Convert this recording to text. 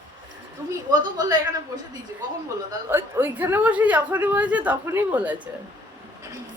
তুমি ও তো বললো এখানে বসে দিয়েছি, কখন বললো তাহলে? ওইখানে বসে যখনই বলেছে তখনই বলেছে।